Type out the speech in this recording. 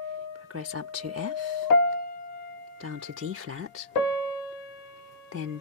Progress up to F, down to D flat, then